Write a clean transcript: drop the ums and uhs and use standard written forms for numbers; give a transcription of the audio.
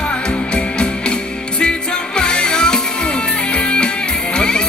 ที่เธอไม่เอา